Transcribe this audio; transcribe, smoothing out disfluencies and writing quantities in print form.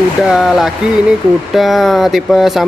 Kuda lagi, ini kuda tipe sama.